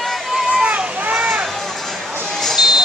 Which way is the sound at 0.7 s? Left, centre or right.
Right.